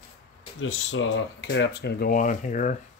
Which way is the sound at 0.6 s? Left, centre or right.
Left.